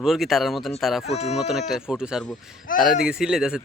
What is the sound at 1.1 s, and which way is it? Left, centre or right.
Speech, left.